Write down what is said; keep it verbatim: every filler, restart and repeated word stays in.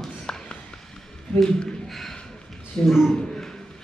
Three, two.